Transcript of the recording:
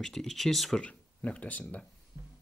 2, 0 nöqtəsində.